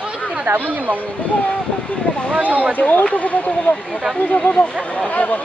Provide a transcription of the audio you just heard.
코끼리 나뭇잎 먹는데. 코끼리가 나뭇잎 먹는데. 오, 저거 봐, 저거 봐. 저거 봐.